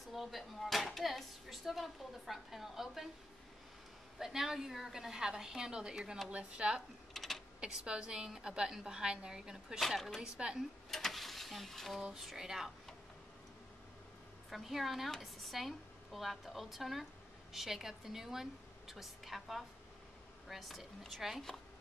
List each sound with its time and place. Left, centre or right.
0.1 s speech: centre
4.2 s a woman's voice: centre
7.2 s typing: centre
7.6 s a woman's voice: centre
9.8 s speech: centre
10.2 s a woman's voice: centre
10.9 s a sound: centre
12.0 s a woman's voice: centre
14.5 s speech: centre